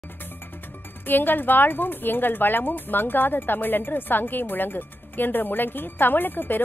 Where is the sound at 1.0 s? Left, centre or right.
Left.